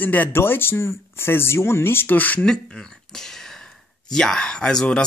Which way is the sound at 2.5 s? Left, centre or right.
Centre.